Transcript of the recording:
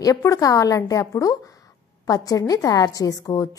ఎప్పుడు కావాలంటే అప్పుడు పచ్చడిని తయారు చేసుకోవచ్చు.